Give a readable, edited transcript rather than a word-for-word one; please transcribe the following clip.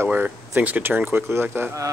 Where things could turn quickly like that?